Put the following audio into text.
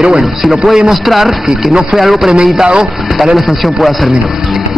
Pero bueno, si lo puede demostrar que no fue algo premeditado, tal vez la sanción pueda ser menor.